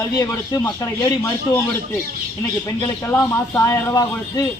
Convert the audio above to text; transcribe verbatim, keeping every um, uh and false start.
கல்வியை கொடுத்து, மக்களை தேடி மருத்துவம் கொடுத்து, இன்னைக்கு பெண்களுக்கெல்லாம் மாசம் ஆயிரம் ரூபாய் கொடுத்து.